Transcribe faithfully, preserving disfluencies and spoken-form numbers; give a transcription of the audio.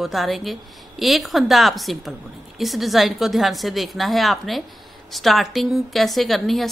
उतारेंगे, एक फंदा आप सिंपल बुनेंगे। इस डिजाइन को ध्यान से देखना है आपने, स्टार्टिंग कैसे करनी है।